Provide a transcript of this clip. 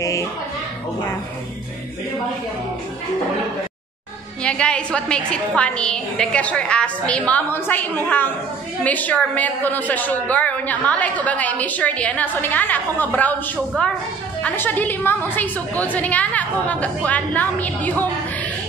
Yeah. Yeah guys, what makes it funny, the cashier asked me, "Ma'am, unsay imuhang measurement kuno sa sugar?" Unya, malay ko ba nga i-measure di ana? So ningana ako nga brown sugar. Ano siya, dili ma'am, unsay sukod? So ningana ko nga kuan lang, medium.